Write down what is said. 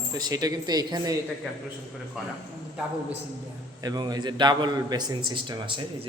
তো সেটা কিন্তু এখানে এটা ক্যালকুলেশন করে করা। ডাবল বেসিন দেওয়া। এবং এই যে double basin system আছে, এই যে।